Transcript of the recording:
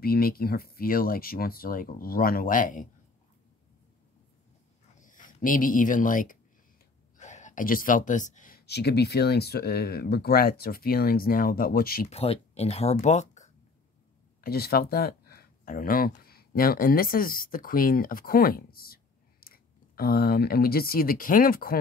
Be making her feel like she wants to, like, run away. Maybe even, like, I just felt this, she could be feeling regrets or feelings now about what she put in her book. I just felt that. I don't know. Now, and this is the Queen of Coins. And we did see the King of Coins.